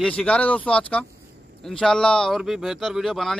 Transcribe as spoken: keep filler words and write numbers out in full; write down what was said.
ये शिकार है दोस्तों आज का। इंशाल्लाह और भी बेहतर वीडियो बनाने।